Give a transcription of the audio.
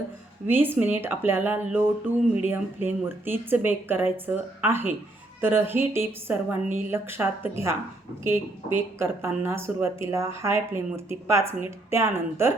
20 minute आपल्याला low to medium फ्लेमवरतीच bake करायचं आहे. तर ही टिप्स सर्वांनी लक्षात घ्या. केक बेक करताना सुरुवातीला हाय फ्लेमवरती 5 मिनिट, त्यानंतर.